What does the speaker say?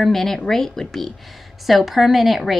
Minute rate would be. So per minute rate.